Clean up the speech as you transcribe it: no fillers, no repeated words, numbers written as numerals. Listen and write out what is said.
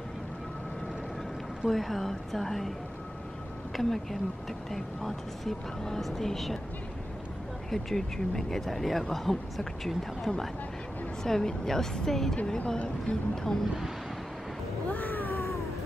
背後就係今日嘅目的地 Battersea Power Station。佢最著名嘅就係呢一個紅色磚頭，同埋上面有四條呢個煙通。哇！